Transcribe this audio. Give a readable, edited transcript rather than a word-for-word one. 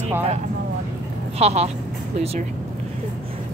Haha, loser.